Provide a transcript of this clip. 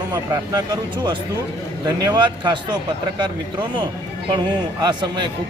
પ્રાર્થના કરું છું. અસ્તુ, ધન્યવાદ. ખાસ તો પત્રકાર મિત્રોનો પણ હું આ સમયે ખૂબ.